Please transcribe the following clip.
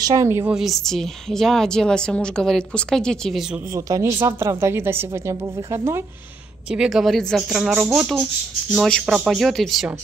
Решаем его везти. Я оделась, а муж говорит, пускай дети везут. Они завтра, у Давида сегодня был выходной. Тебе, говорит, завтра на работу, ночь пропадет и все.